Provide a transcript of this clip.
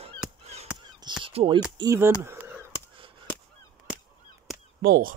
Destroyed even more.